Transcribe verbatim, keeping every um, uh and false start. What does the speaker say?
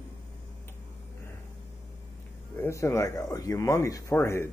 It's in like a humongous forehead.